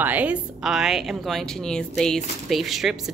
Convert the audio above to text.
Guys, I am going to use these beef strips.